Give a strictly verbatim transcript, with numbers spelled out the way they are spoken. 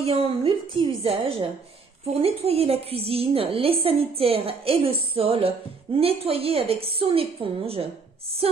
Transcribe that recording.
Multi-usage pour nettoyer la cuisine, les sanitaires et le sol, nettoyer avec son éponge.